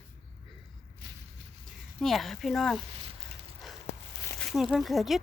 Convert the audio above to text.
เนี่ยค่ะพี่น้อง นี่เพิ่นเกิดอยู่